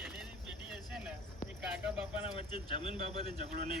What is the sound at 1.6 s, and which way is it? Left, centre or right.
Speech, centre.